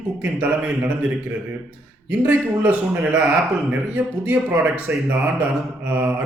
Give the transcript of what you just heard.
குக்கின் தலைமையில் நடந்திருக்கிறது. இன்றைக்கு உள்ள சூழ்நிலையில் ஆப்பிள் நிறைய புதிய ப்ராடக்ட்ஸை இந்த ஆண்டு.